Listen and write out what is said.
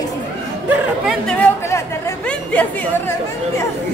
De repente veo que de repente así, de repente así.